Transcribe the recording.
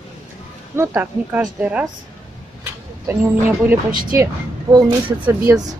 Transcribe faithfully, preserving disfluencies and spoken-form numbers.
Ну так, не каждый раз. Вот они у меня были почти полмесяца без.